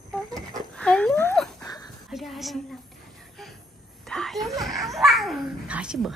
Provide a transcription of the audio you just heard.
Hello.